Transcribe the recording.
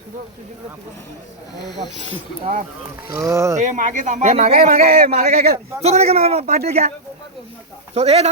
ए, मागे थांबा. ए, मागे मागे मागे काय काय सोडू नका, पाठी घ्या. ए.